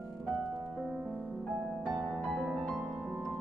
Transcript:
(no speech)